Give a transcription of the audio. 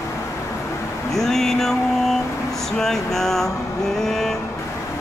Jullie naar ons, wij naar hun.